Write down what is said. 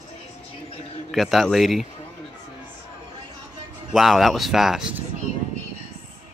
Got that lady. Wow, that was fast.